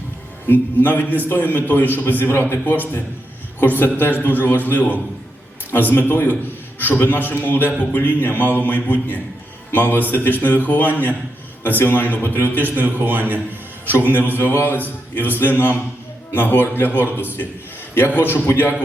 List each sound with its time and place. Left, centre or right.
0.4 s a man's voice: left
12.5 s a man's voice: right
14.3 s a man's voice: left